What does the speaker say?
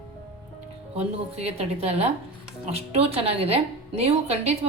ಒಂದು ಕುಕ್ಕಿಗೆ ತಡೀತಾ ಇಲ್ಲ, ಅಷ್ಟು ಚೆನ್ನಾಗಿದೆ. ನೀವು ಖಂಡಿತವಾಗಿ.